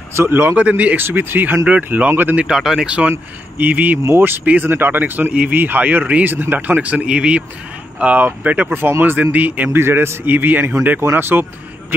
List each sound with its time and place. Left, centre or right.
0.1 s speech: right
0.6 s a man's voice: right
1.0 s a man's voice: right
2.3 s speech: centre
2.9 s a man's voice: right